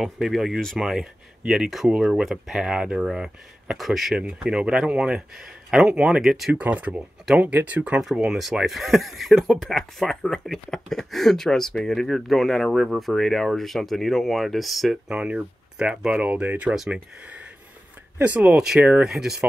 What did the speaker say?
Maybe I'll use my Yeti cooler with a pad or a cushion, but I don't want to get too comfortable. Don't get too comfortable in this life. It'll backfire on you. Trust me. And if you're going down a river for 8 hours or something, you don't want to just sit on your fat butt all day. Trust me. It's a little chair. It just falls.